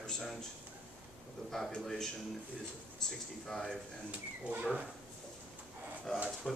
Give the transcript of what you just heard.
Percent of the population is 65 and over. To put